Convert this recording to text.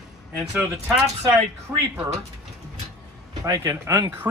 And so the topside creeper, if I can uncreep.